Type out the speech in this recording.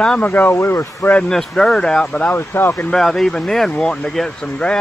Time ago we were spreading this dirt out, but I was talking about even then wanting to get some grass.